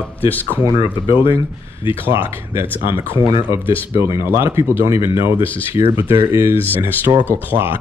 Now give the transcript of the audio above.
This corner of the building, the clock that's on the corner of this building. Now, a lot of people don't even know this is here, but there is an historical clock.